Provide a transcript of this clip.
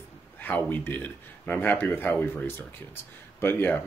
how we did, and I'm happy with how we've raised our kids. But yeah,